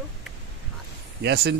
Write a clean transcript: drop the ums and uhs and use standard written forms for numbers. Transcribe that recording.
Yes, indeed.